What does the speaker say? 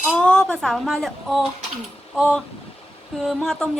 อ๋อภาษาพม่าเรียกโอ โอ คือหม้อต้ม